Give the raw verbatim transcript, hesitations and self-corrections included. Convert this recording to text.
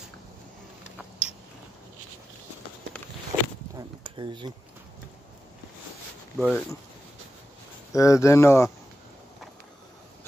Crazy. But yeah, then uh.